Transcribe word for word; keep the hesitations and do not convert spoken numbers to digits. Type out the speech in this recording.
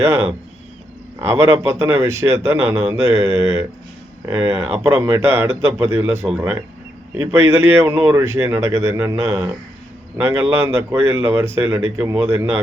அவரை பற்றின விஷயத்தை நான் வந்து அப்புறமேட்டா அடுத்த பதிவில் சொல்கிறேன். இப்போ இதுலேயே இன்னொரு விஷயம் நடக்குது. என்னென்னா, நாங்கள்லாம் அந்த கோயிலில் வரிசையில் நிற்கும் போது என்ன.